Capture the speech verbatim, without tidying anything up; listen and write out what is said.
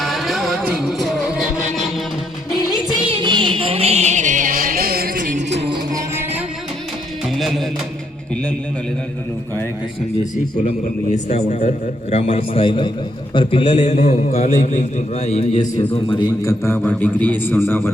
ఆలోచించు గమనం. నిలిచి నీకు నేనే ఆలోచించు గమనం. పిల్లలు పిల్లలు తల్లిదండ్రులు కాయ కష్టం చేసి పొలం పనులు చేస్తూ ఉంటారు గ్రామాల స్థాయిలో. మరి పిల్లలేమో కాలేజీకి వెళ్తుర్రా, ఏం చేస్తుర్రు, మరి ఏం కథ, వాడు డిగ్రీ చేస్తుండా, వాడు.